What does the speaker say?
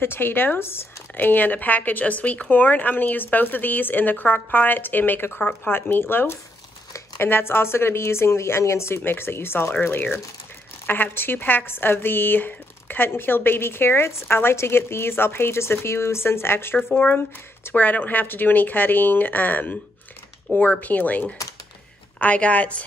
Potatoes and a package of sweet corn. I'm going to use both of these in the crock pot and make a crock pot meatloaf. And that's also going to be using the onion soup mix that you saw earlier. I have 2 packs of the cut and peeled baby carrots. I like to get these. I'll pay just a few cents extra for them to where I don't have to do any cutting or peeling. I got